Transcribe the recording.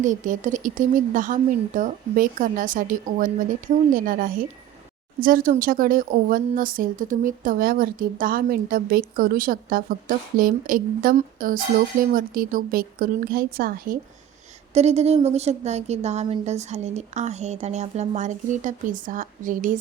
देते. तर इथे मी 10 मिनटं बेक करण्यासाठी ओव्हनमध्ये ठेवून देणार आहे. जर तुमच्याकडे ओव्हन नसेल तर तुम्ही तव्यावरती 10 मिनटं बेक करू शकता. फक्त फ्लेम एकदम स्लो फ्लेमवरती तो बेक करून घ्यायचा आहे. तर इथे तुम्ही बघू शकता की 10 मिनटं झालेली आहेत आणि आपला margherita pizza ready.